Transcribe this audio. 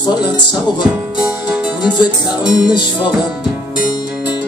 Voller Zauber und wir kamen nicht voran.